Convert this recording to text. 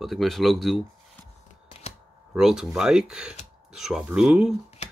Wat ik meestal ook doe. Rotom Bike. Swablu.